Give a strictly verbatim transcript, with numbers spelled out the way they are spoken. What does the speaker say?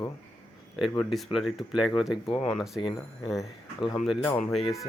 এরপর ডিসপ্লেটা একটু প্লে করে দেখবো অন আছে কিনা। হ্যাঁ, আলহামদুলিল্লাহ অন হয়ে গেছে।